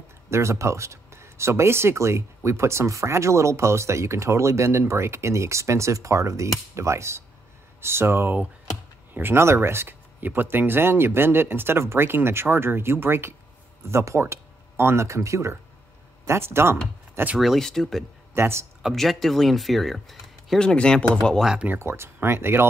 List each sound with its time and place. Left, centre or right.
0.3 s speech: right
17.4 s speech: centre
18.3 s speech: right
18.8 s speech: centre
20.5 s speech: centre
21.6 s speech: right